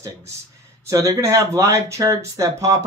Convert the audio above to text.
So they're going to have live charts that pop